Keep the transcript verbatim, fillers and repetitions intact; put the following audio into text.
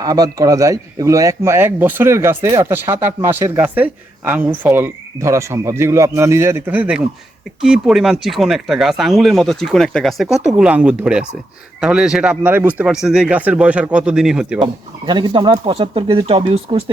আবাদ করা যায়। এগুলো এক এক বছরের গাছে, অর্থাৎ সাত আট মাসের গাছে আঙ্গুর ফল ধরা সম্ভব, যেগুলো আপনারা নিজেরা দেখতে পাচ্ছেন। দেখুন কি পরিমাণ চিকন একটা গাছ, আঙুলের মতো চিকন একটা গাছে কতগুলো আঙ্গুর ধরে আছে। তাহলে সেটা আপনারাই বুঝতে পারছেন যে এই গাছের বয়স আর কতদিনই হতে পারে। এখানে কিন্তু আমরা পঁচাত্তর কেজি টব ইউজ করছি।